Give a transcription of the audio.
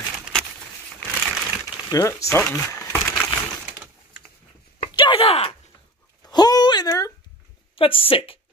Yeah, something. Gaga! Who in there? That's sick.